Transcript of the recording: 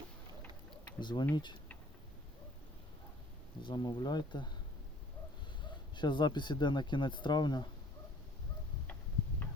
Дзвоніть, замовляйте. Зараз запись іде на кінець травня.